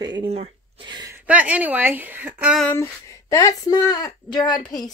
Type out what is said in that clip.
Anymore. But anyway, that's my dried pea.